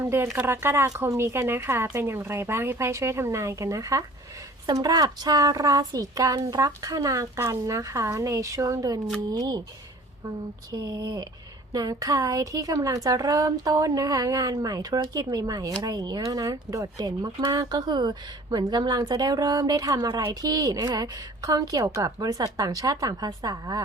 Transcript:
เดือนกรกฎาคมนี้กันนะคะ เป็นอย่างไรบ้างให้ไพ่ช่วยทำนายกันนะคะ สำหรับชาวราศีกันย์ลัคนากันย์นะคะ ในช่วงเดือนนี้ โอเค นะใครที่กำลังจะเริ่มต้นนะคะ งานใหม่ธุรกิจใหม่ ๆ อะไรอย่างเงี้ยนะ โดดเด่นมากๆก็คือเหมือนกำลังจะได้เริ่มได้ทำอะไรที่นะคะข้องเกี่ยวกับบริษัทต่างชาติต่างภาษา